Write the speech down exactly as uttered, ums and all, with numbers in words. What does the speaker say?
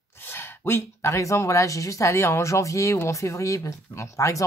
Oui, par exemple, voilà, j'ai juste à aller en janvier ou en février. Bon, par exemple.